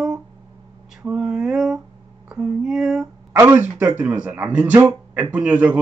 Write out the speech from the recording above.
좋아요, 공유 아버지 부탁드리면서 남민족 예쁜 여자.